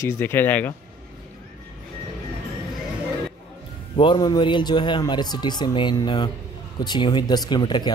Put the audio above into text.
चीज़ देखा जाएगा। War memorial जो है हमारे सिटी से मेन कुछ यूँ ही 10 किलोमीटर के।